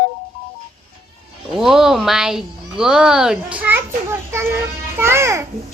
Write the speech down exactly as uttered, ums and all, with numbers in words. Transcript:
Oh my god.